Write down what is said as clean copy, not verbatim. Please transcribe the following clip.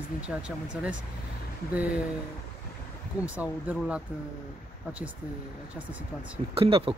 Din ceea ce am înțeles de cum s-au derulat această situație. Când a făcut?